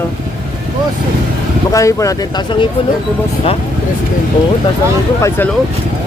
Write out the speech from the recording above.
Boss, Magkano hipon natin? Taas ang hipon, no? Boss. Ha? President. Oo, taas ang hipon kahit sa loob.